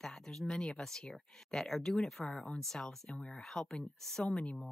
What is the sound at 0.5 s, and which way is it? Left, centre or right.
Speech, centre.